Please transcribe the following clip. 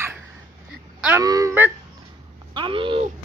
I'm back.